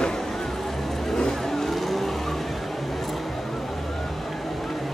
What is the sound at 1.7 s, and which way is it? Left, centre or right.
Vehicle, centre.